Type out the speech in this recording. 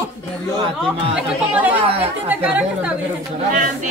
No, es que como le digo, él tiene cara que está virgen.